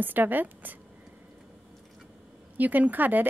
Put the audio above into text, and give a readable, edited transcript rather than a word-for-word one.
Most of it. You can cut it.